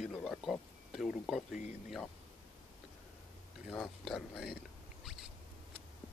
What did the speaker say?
Illalla kotiudun kotiin ja tälleen.